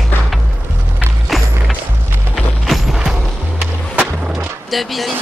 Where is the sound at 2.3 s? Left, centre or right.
Centre.